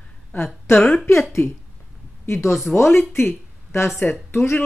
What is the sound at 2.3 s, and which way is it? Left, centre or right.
Speech, left.